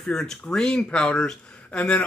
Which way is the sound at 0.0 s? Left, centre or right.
Centre.